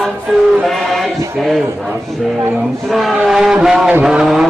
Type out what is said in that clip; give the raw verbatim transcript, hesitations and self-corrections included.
Córeczkę zawsze ją szanowała.